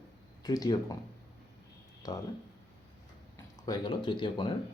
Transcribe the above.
তৃতীয় কোণ। তাহলে হয়ে গেল তৃতীয় কোণের।